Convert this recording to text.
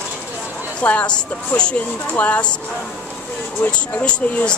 Clasp, the push-in clasp, which I wish they used.